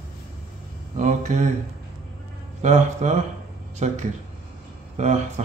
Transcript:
Okay، افتح افتح، سكر، افتح.